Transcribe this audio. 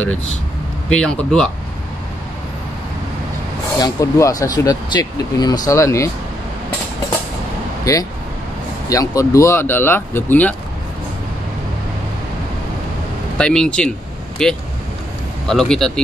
Garage. Oke, yang kedua saya sudah cek dia punya masalah nih. Oke, yang kedua adalah dia punya timing chain. Oke, kalau kita